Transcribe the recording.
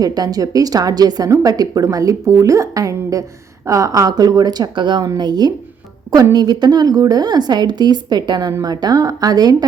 చెట్టు అని చెప్పి స్టార్ట్ చేశాను. బట్ ఇప్పుడు మళ్ళీ పూలు అండ్ ఆకులు కూడా చక్కగా ఉన్నాయి. కొన్ని విత్తనాలు కూడా సైడ్ తీసి పెట్టాను అనమాట. అదేంటంటే.